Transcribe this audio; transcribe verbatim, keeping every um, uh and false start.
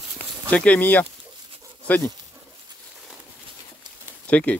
Čekej, Mia. Sedni. Čekej.